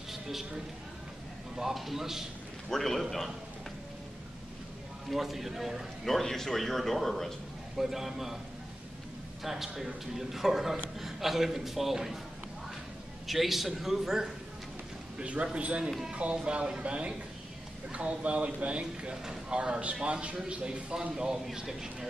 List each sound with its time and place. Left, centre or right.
0.1 s a sound: centre
1.6 s a man's voice: centre
2.7 s speech: centre
5.1 s a man's voice: centre
6.2 s speech: centre
7.7 s a man's voice: centre
9.4 s a man's voice: centre
13.3 s a man's voice: centre
15.1 s a man's voice: right
21.0 s a man's voice: centre